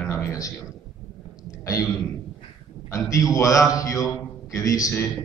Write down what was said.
Navegación. Hay un antiguo adagio que dice: